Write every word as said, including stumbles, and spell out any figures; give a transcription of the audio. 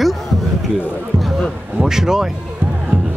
面白い。